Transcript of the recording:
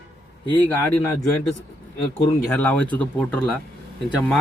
ही गाडी ना जॉईंटच करून घ्यायला लावायचं होतं पोर्टरला त्यांच्या.